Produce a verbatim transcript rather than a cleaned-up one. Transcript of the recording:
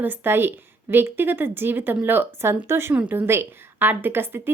వస్తాయి. వ్యక్తిగత జీవితంలో సంతోషం ఉంటుంది. ఆర్థిక స్థితి.